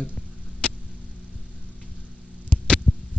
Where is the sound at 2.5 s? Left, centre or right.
Left.